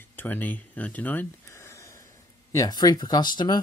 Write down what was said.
2099. Yeah, free per customer.